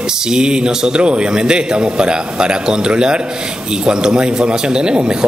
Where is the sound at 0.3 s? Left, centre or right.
Centre.